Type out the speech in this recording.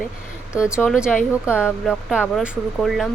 তো চলো যাই হোক, ব্লগটা আবারও শুরু করলাম।